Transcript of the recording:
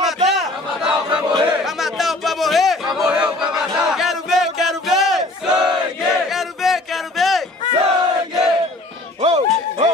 Matar! Pra matar ou pra morrer? Pra matar ou pra morrer? Pra morrer ou pra matar? Quero ver, quero ver! Sangue! Quero ver, quero ver! Sangue! Oh, oh.